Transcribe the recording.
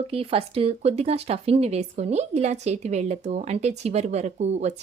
first కొద్దిగా స్టఫింగ్ని వేసుకొని ఇలా చేతి వేళ్లతో అంటే చివరి వరకు వచ్చే